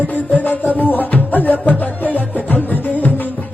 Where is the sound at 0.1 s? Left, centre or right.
Left.